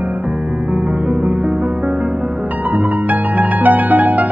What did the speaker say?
(no speech)